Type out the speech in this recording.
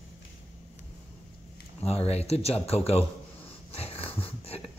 All right, good job, Coco.